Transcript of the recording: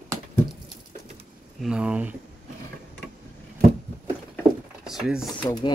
Não. Às vezes algum